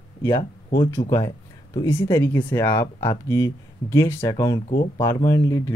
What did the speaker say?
या हो चुका है। तो इसी तरीके से आप आपकी गेस्ट अकाउंट को परमानेंटली।